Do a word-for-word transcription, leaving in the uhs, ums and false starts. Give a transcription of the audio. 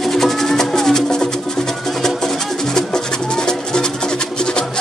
(no speech)